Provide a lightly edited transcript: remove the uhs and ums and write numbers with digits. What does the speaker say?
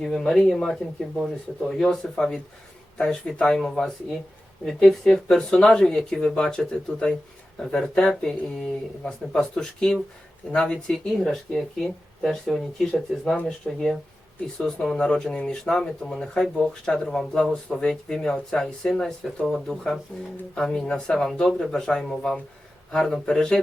Діви Марії, Матінки Божої, святого Йосифа, теж вітаємо вас і від тих всіх персонажів, які ви бачите тут, вертепи і, власне, пастушків, і навіть ці іграшки, які теж сьогодні тішаться з нами, що є Ісус новонароджений між нами. Тому нехай Бог щедро вам благословить в ім'я Отця і Сина, і Святого Духа. Амінь. На все вам добре, бажаємо вам гарно пережити.